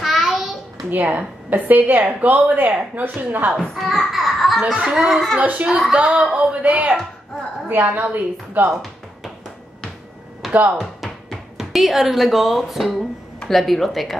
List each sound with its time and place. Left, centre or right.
0.0 s a sound: centre
0.8 s a woman's voice: right
3.7 s a sound: centre
4.9 s speech: centre
5.4 s speech: right
7.6 s a woman's voice: right
10.5 s speech: right
11.0 s speech: centre